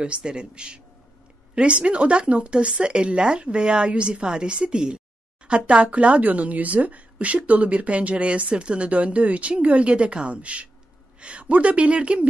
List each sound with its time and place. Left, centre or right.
0.0 s a woman's voice: right